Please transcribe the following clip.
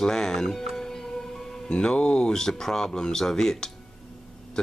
Land knows the problems of it. The